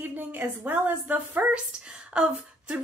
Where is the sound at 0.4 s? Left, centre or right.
Right.